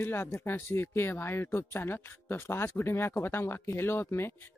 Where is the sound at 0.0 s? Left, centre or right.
Left.